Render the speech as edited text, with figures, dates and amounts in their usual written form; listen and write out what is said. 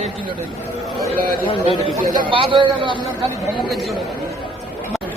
বাদ হয়ে গেল আপনার খালি ধমকের জন্য।